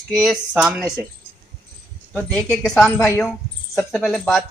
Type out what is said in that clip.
के सामने से। तो देखिए किसान भाइयों, सबसे पहले बात।